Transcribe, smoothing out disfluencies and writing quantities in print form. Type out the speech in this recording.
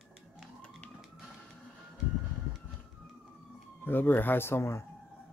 I better hide somewhere.